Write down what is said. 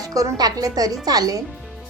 करून टाकले तरी चालेल.